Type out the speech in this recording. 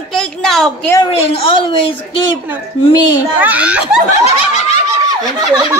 Cake now, caring, always keep me.